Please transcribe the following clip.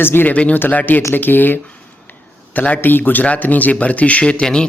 Revenue તલાટી એટલે કે તલાટી ગુજરાતની જે ભરતી છે તેની.